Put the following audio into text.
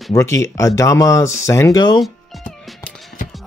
Rookie Adama Sango.